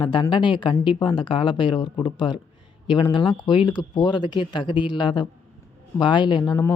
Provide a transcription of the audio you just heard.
தண்டனையை கண்டிப்பாக அந்த காலபைரவர் கொடுப்பார். இவனுங்கெல்லாம் கோயிலுக்கு போகிறதுக்கே தகுதி இல்லாத வாயில் என்னென்னமோ.